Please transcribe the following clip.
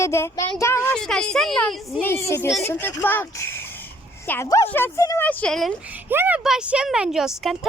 De. Tamam Oscar, sen ne hissediyorsun? Bak. Ya boş ver, seni boş verelim. Hemen başlayalım bence Oscar.